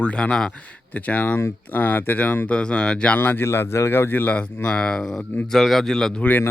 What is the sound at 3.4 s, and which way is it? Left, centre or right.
Speech, left.